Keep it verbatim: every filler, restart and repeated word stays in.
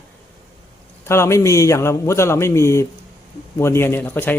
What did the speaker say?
ถ้าเราไม่มีอย่างเรามุติเราไม่มี โมเนียเนี่ยเราก็ใช้